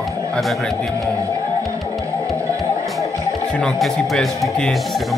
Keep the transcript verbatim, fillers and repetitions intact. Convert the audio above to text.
avec les démons. Sinon, qu'est-ce qui peut expliquer ce phénomène?